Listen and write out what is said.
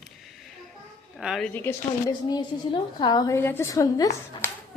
আর এদিকে সন্দেশ নিয়ে এসেছিল, খাওয়া হয়ে গেছে সন্দেশ।